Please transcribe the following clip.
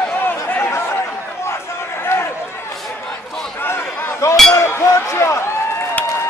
Don't let him punch you!